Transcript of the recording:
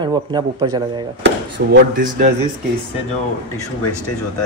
And वो अपने आप ऊपर चला जाएगा। So what this does is कि इससे जो टिश्यू वेस्टेज होता है।